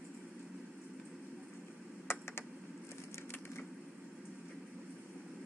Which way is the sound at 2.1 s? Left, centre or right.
Left.